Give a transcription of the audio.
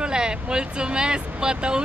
Mulțumesc, pătăușule!